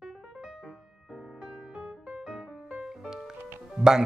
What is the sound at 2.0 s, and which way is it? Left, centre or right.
Music, centre.